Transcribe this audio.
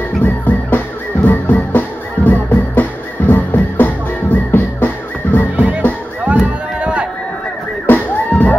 Давай, давай, давай, давай.